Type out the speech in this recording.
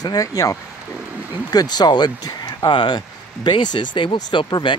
And, you know, good solid bases, they will still prevent